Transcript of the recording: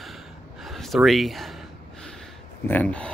3, and then